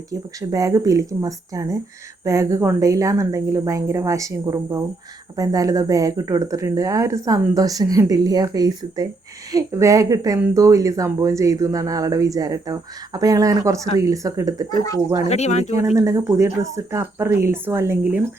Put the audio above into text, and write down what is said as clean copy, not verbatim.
പക്ഷേ ബാഗ് പീലിക്ക് മസ്റ്റാണ്. ബാഗ് കൊണ്ടുപോയില്ല എന്നുണ്ടെങ്കിൽ ഭയങ്കര വാശിയും കുറുമ്പാവും. അപ്പോൾ എന്തായാലും ഇതാ ബാഗ് ഇട്ട് കൊടുത്തിട്ടുണ്ട്. ആ ഒരു സന്തോഷം കണ്ടില്ലേ ആ ഫേസത്തെ. ബാഗ് ഇട്ട് എന്തോ വലിയ സംഭവം ചെയ്തു എന്നാണ് ആളുടെ വിചാരം കേട്ടോ. അപ്പോൾ ഞങ്ങളങ്ങനെ കുറച്ച് റീൽസൊക്കെ എടുത്തിട്ട് പോവുകയാണ്. പീലിക്കാണെന്നുണ്ടെങ്കിൽ പുതിയ ഡ്രസ്സ് ഇട്ട് അപ്പം റീൽസോ അല്ലെങ്കിൽ.